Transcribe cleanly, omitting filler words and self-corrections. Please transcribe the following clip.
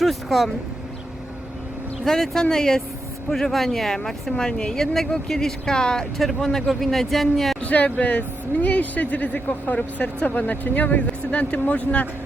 Trzustką. Zalecane jest spożywanie maksymalnie jednego kieliszka czerwonego wina dziennie, żeby zmniejszyć ryzyko chorób sercowo-naczyniowych. Oksydanty można